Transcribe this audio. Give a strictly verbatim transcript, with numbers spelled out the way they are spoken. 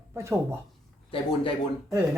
ป้าโชบอก ใจบุญใจบุญ เออ